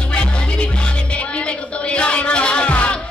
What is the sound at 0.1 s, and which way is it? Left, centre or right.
Music, left.